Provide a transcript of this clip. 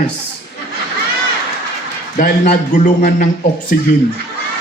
Dahil nagulungan ng oxygen.